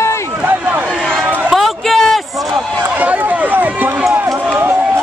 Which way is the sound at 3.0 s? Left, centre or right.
Right.